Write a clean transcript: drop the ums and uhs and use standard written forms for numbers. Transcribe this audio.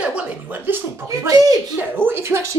Well, then you weren't listening properly. You did! No, if you actually